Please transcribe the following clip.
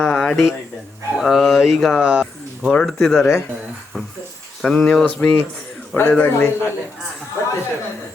ಆಡಿ ಈಗ ಹೊರಡ್ತಿದ್ದಾರೆ. ಧನ್ಯೋಸ್ಮಿ, ಒಳ್ಳೇದಾಗಲಿ.